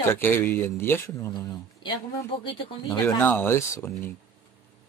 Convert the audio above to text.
Que hay hoy en día yo no Iba a comer un poquito de comida. No veo nada de eso, ni.